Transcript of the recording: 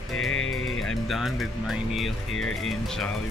Hey, I'm done with my meal here in Jollibee.